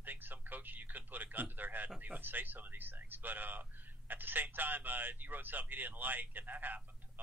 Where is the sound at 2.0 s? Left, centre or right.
Right.